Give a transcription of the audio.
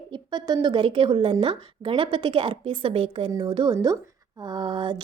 21 ಗರಿಕೆ ಹುಲ್ಲನ್ನು ಗಣಪತಿಗೆ ಅರ್ಪಿಸಬೇಕೆನ್ನುವುದು ಒಂದು.